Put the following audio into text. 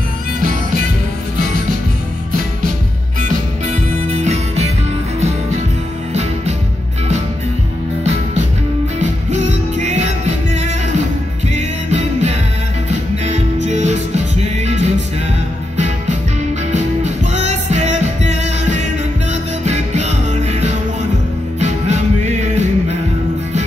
Who can deny, who can deny, not just a change in style. One step down and another begun, and I wonder how many miles.